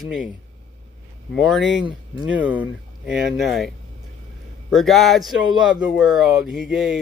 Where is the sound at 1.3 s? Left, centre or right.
Centre.